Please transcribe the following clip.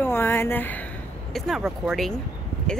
Everyone, it's not recording. Is